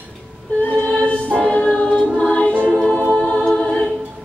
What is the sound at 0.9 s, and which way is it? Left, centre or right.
Choir, centre.